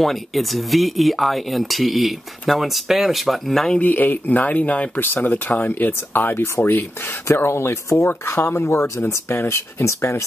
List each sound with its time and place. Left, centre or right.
0.0 s speech: centre
3.8 s speech: left